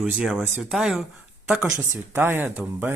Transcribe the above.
Друзі, я вас вітаю. Також вас вітає Домбей.